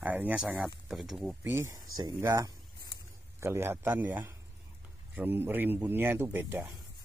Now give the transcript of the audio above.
Airnya sangat tercukupi sehingga kelihatan ya rimbunnya itu beda.